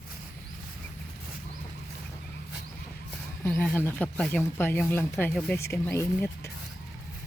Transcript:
Nakapayong-payong lang tayo guys kay mainit.